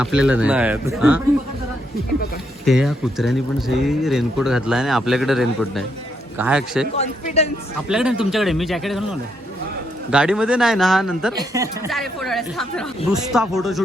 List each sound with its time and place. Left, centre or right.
0.0 s speech: centre
2.6 s speech: centre
7.0 s speech: centre
7.9 s speech: centre
10.1 s speech: centre